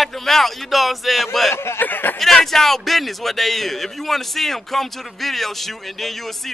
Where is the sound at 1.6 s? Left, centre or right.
Left.